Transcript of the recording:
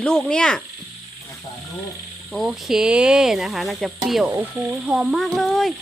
ลูกเนี่ย สามลูก โอเคนะคะ น่าจะเปรี้ยว โอ้โหหอมมากเลย